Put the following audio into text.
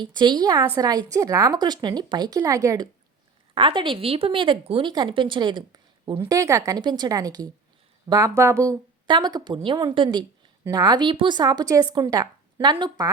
చెయ్యి ఆసరా ఇచ్చి రామకృష్ణుణ్ణి పైకి లాగాడు. అతడి వీపు మీద గూని కనిపించలేదు. ఉంటేగా కనిపించడానికి. బాబ్బాబు, తమకు పుణ్యం ఉంటుంది. నా వీపు సాపు చేసుకుంటా, నన్ను.